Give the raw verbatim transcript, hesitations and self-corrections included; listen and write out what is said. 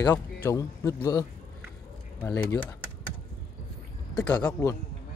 Góc chống nứt vỡ và lề nhựa, tất cả góc luôn.